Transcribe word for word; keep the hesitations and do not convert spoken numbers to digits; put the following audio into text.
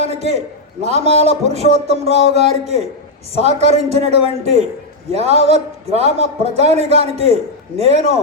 నామాల పురుషోత్తంరావు గారికి సహకరించినటువంటి యావత్ గ్రామ ప్రజానికానికి నేను.